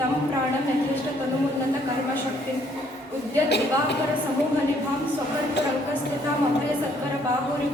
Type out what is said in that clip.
तं ಪ್ರಾಣಂ ಯಥೇಷ್ಟತನುಮುನ್ನತ ಕರ್ಮಶಕ್ತಿಂ ಉದ್ಯದ್ದಿವಾಕರ ಸಮೂಹನಿಭಾಂ ಸ್ವಕರ್ತುರಂಕಸ್ಥಿತಾಂ ಅಭಯ ಸತ್ವರ.